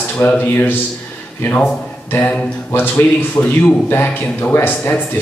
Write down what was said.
12 years, you know, than what's waiting for you back in the West. That's the